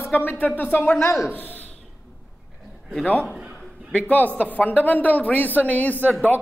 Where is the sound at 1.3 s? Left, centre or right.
Left.